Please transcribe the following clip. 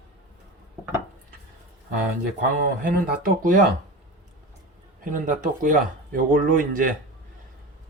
이제 광어 회는 다 떴고요. 회는 다 떴고요. 요걸로 이제